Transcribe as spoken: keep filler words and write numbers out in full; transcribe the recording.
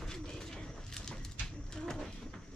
You're going.